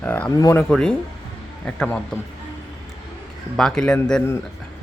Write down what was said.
আমি মনে করি একটা মাধ্যম। বাকি লেনদেন।